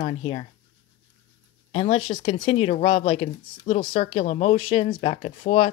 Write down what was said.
On here. And let's just continue to rub like in little circular motions back and forth.